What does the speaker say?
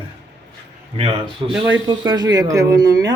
М'ясо. Давай покажу, яке воно м'ясо.